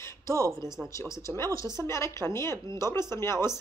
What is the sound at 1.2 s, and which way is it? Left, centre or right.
A woman's voice, left.